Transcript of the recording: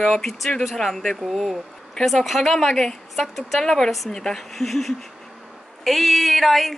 빗질도 잘 안되고 그래서 과감하게 싹둑 잘라버렸습니다. A라인.